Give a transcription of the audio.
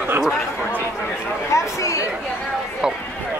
Oh.